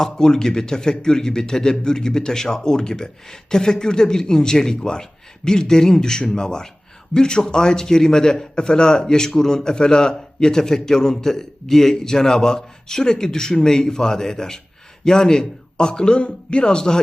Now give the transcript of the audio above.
Akkul gibi, tefekkür gibi, tedebbür gibi, teşaur gibi. Tefekkürde bir incelik var. Bir derin düşünme var. Birçok ayet-i kerimede efela yeşkurun, efela yetefekkerun diye Cenab-ı Hak sürekli düşünmeyi ifade eder. Yani aklın biraz daha